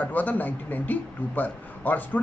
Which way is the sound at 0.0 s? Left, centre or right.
Left.